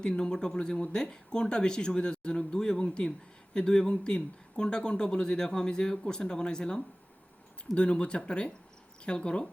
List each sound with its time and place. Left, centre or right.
0.0 s speech: centre